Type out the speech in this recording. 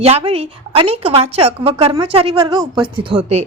यावेळी अनेक वाचक व कर्मचारी वर्ग उपस्थित होते.